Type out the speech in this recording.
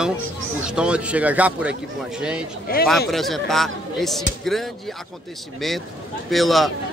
Custódio chega já por aqui com a gente para apresentar esse grande acontecimento pela